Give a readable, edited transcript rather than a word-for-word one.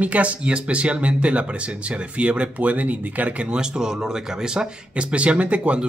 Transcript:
Y especialmente la presencia de fiebre pueden indicar que nuestro dolor de cabeza, especialmente cuando